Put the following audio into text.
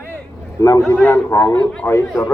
นำทีมงานของอ๋อยเจ